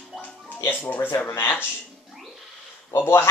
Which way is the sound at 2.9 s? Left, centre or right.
Left.